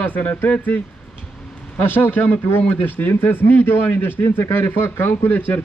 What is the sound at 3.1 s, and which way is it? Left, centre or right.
A man's voice, left.